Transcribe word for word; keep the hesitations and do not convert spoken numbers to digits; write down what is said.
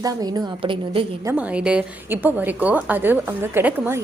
தான் வேணும் அப்படின்னு வந்து என்னம்மா இது, இப்போ வரைக்கும் அது அங்கே கிடக்குமா?